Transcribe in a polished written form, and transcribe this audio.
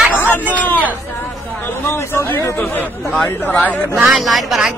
ना लाइट पर।